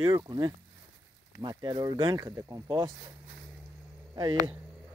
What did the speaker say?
Esterco, né? Matéria orgânica decomposta. Aí.